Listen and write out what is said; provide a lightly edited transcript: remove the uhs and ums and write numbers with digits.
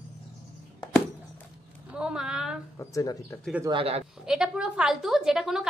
ও মা, হচ্ছে না ঠিকঠাক। ঠিক আছে, আগে এটা পুরো ফালতু, যেটা কোনো।